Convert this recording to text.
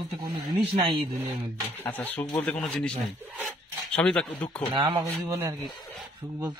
বলতে কোনো জিনিস নাই এই দুনিয়ার মধ্যে। আচ্ছা, সুখ বলতে কোনো জিনিস নেই, সবই দুঃখ। না, আমার জীবনে আর কি সুখ বলতে।